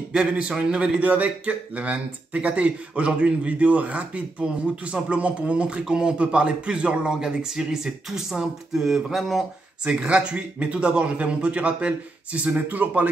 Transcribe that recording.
Bienvenue sur une nouvelle vidéo avec Levent TKT. Aujourd'hui, une vidéo rapide pour vous, tout simplement pour vous montrer comment on peut parler plusieurs langues avec Siri. C'est tout simple, vraiment, c'est gratuit. Mais tout d'abord, je fais mon petit rappel. Si ce n'est toujours pas le